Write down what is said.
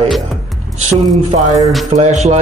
Soonfire flashlight.